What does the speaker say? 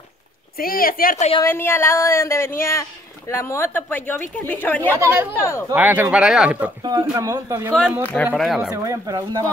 Sí, es cierto, yo venía al lado de donde venía la moto, pues yo vi que el bicho venía con todo. Háganse para allá, sí, pues. Ramón, todavía una moto no Para allá, se vayan, pero una.